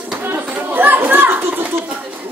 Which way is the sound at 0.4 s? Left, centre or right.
Right.